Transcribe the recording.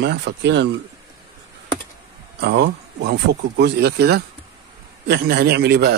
فكينا اهو، وهنفك الجزء ده كده. إحنا هنعمل إيه بقى؟